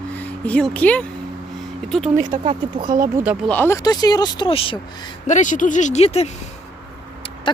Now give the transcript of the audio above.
Гілки. І тут у них така типу халабуда була. Але хтось її розтрощив. До речі, тут же ж діти.